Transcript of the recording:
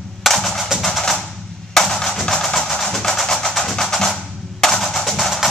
(no speech)